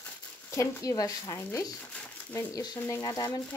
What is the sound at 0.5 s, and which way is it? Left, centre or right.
Speech, left.